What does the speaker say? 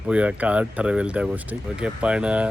बघूया काळ ठरवेल त्या गोष्टी. ओके, पण.